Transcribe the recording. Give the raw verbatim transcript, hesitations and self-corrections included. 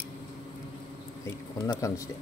はい、こんな感じで。